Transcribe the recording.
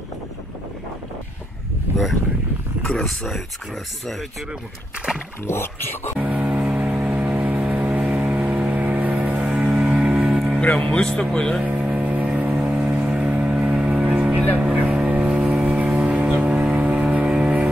Да. Красавец, красавец. Рыбу. Вот. Прям мыс такой, да?